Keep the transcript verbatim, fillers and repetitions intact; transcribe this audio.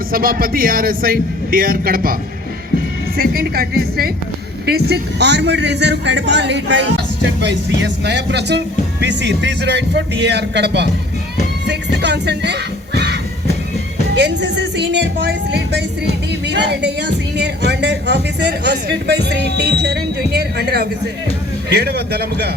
Sabhapathi A R S I D R Kadapa. Second contestant, District Armed Reserve Kadapa, lead by Assisted by C S Naya Prasad, P C three zero eight four D A R Kadapa. Sixth concentrate, N C C Senior Boys, lead by Sri D. Veerareddaiah, Senior Under Officer, assisted by Sri T. Charan, Junior Under Officer. ఏడవ దళముగా.